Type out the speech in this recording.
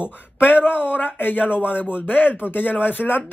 Pero ahora ella lo va a devolver, porque ella le va a decir, las